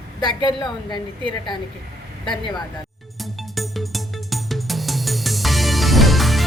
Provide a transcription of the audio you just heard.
దగ్గరలో ఉందండి తీరటానికి. ధన్యవాదాలు.